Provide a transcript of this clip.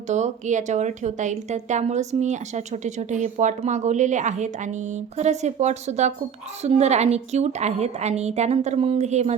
की याच्यावर ठेवता येईल, तर त्यामुळेच मी अशा छोटे छोटे हे पॉट मागवलेले आहेत आणि खरंच हे पॉटसुद्धा खूप सुंदर आणि क्यूट आहेत. आणि त्यानंतर मग हे.